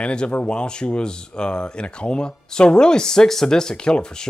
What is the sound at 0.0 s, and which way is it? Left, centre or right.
Speech, left.